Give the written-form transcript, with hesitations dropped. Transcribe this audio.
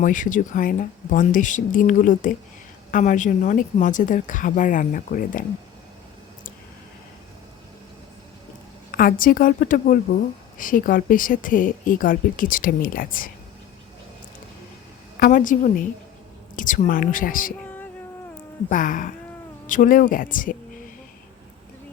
সুযোগ হয় না, বন্ধের দিনগুলোতে আমার জন্য অনেক মজাদার খাবার রান্না করে দেন। আজ যে গল্পটা বলবো সেই গল্পের সাথে এই গল্পের কিছুটা মিল আছে। আমার জীবনে কিছু মানুষ আসে বা চলেও গেছে।